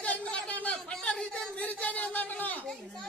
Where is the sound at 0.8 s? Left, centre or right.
Centre.